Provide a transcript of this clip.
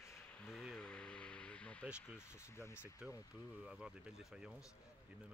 Mais n'empêche que sur ce dernier secteur, on peut avoir des belles défaillances et même